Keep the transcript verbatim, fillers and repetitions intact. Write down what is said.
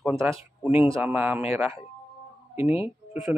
Kontras kuning sama merah. Ini susun.